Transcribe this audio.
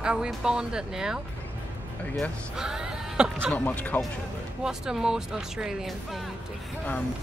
Are we bonded now? I guess. It's not much culture, but. What's the most Australian thing you do?